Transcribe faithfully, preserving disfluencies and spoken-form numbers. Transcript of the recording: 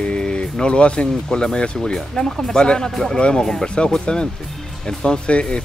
Eh, no lo hacen con la media seguridad. Lo hemos conversado en otras Vale, lo, lo hemos conversado justamente. Entonces,